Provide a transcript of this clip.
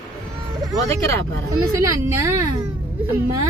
உதைக்கிறா பாரு. சொல்லு அண்ணா அம்மா.